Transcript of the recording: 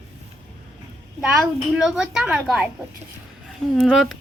দাও ধুলো পড়তে আমার গায়ে পড়ছে। রথ।